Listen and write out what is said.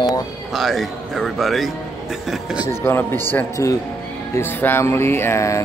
Hi, everybody. This is gonna be sent to his family and